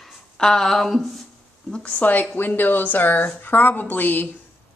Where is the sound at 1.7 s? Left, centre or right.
Centre.